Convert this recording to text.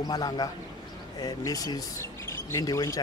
Mpumalanga, Mrs. Lindiwe.